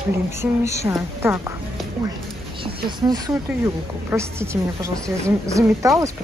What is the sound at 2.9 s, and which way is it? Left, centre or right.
A woman's voice, centre.